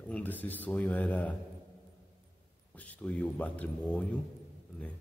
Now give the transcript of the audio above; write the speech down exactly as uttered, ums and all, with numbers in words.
Um desses sonhos era constituir o matrimônio, né?